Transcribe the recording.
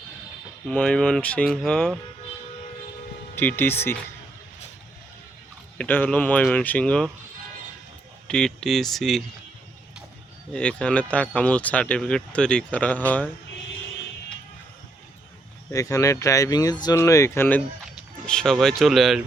Mymensingh TTC, এটা হলো Mymensingh TTC. এখানে তাকামুল সার্টিফিকেট তৈরি করা হয়। এখানে ড্রাইভিংয়ের জন্য এখানে সবাই চলে আসবে।